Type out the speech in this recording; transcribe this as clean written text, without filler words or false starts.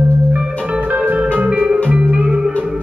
(no speech)